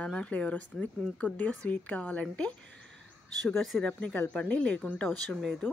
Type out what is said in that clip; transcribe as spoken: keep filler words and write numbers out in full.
Flavour వస్తుంది. ఇంకొద్దిగా sweet కావాలంటే షుగర్ సిరప్ని కలపండి, లేకుంటే అవసరం లేదు.